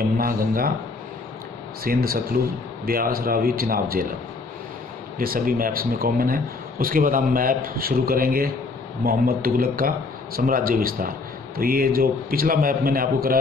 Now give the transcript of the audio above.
यमुना, गंगा, सिंध, सतलुज, ब्यास, रावी, चिनाब, झेलम, ये सभी मैप्स में कॉमन है। उसके बाद हम मैप शुरू करेंगे मोहम्मद तुगलक का साम्राज्य विस्तार। तो ये जो पिछला मैप मैंने आपको कराया।